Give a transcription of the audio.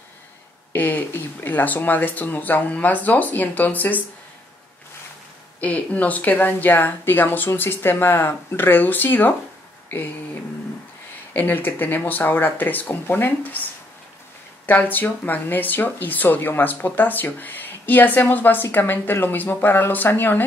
Y la suma de estos nos da un más 2 y entonces nos quedan ya, digamos, un sistema reducido en el que tenemos ahora tres componentes: calcio, magnesio y sodio más potasio. Y hacemos básicamente lo mismo para los aniones.